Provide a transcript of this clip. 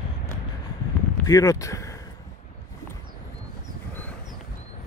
Pirot.